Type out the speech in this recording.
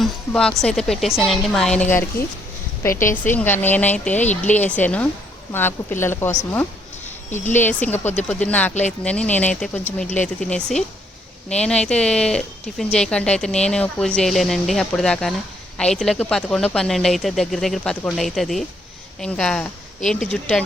Box అయితే పెట్టేశానండి మా ఆయన గారికి. పెట్టేసి ఇంకా నేనైతే ఇడ్లీ వేసాను మాకు పిల్లల కోసము. ఇడ్లీ వేసి ఇంకా పొద్దు పొద్దున్న ఆకలి అవుతుందని నేనైతే కొంచెం ఇడ్లీ అయితే తినేసి, నేనైతే టిఫిన్ చేయకుండా అయితే నేను పూజ చేయలేనండి. అప్పుడు దాకానే ఐతులకు 11, 12 అవుతుంది, దగ్గర దగ్గర 11 అవుతుంది. ఇంకా ఏంటి జుట్టు అంటే.